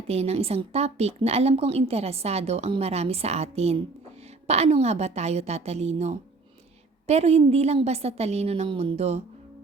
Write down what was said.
Ang isang topic na alam kong interesado ang marami sa atin. Paano nga ba tayo tatalino? Pero hindi lang basta talino ng mundo.